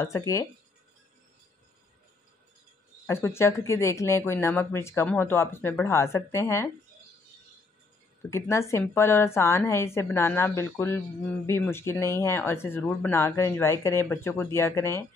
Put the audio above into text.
सके। इसको चख के देख लें, कोई नमक मिर्च कम हो तो आप इसमें बढ़ा सकते हैं। तो कितना सिंपल और आसान है इसे बनाना, बिल्कुल भी मुश्किल नहीं है। और इसे ज़रूर बनाकर एंजॉय करें, बच्चों को दिया करें।